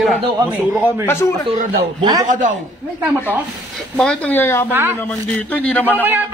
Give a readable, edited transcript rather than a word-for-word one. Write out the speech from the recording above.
Basura daw kami. Basura kami. Basura. Basura daw. Bobo ka daw. May tama to? Bakit ang yayabang niyo naman dito? Hindi naman ako.